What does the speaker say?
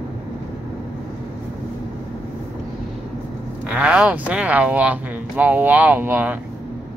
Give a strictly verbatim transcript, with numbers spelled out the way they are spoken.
I don't think I walking by Walmart.